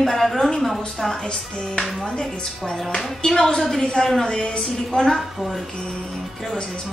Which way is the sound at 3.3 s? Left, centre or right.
Centre.